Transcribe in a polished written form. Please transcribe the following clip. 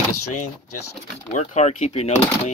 Nisreen, just work hard, keep your nose clean.